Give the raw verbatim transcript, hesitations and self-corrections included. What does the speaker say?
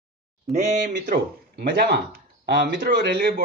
ને મિત્રો, મજામાં? મિત્રો, રેલવે.